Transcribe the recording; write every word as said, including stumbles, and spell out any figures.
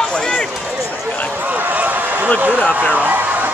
You look good out there, though.